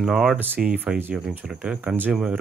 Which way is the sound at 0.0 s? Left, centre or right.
Centre.